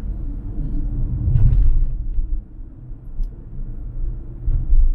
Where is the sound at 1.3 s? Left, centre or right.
Left.